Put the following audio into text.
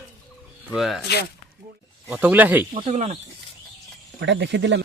অতগুলা হেই? অতগুলো না, ওটা দেখে দিলাম।